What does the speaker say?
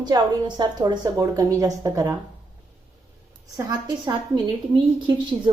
तुमच्या आवडीनुसार थोडंसं गोड कमी जास्त करा. 6 ते 7 मिनिट मी ही खीर शिजवली.